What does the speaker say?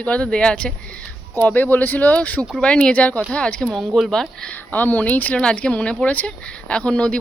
করতে দেওয়া আছে। কবে বলেছিল শুক্রবার নিয়ে যাওয়ার কথা, আজকে মঙ্গলবার। আমার মনেই ছিল না, আজকে মনে পড়েছে। এখন নদী।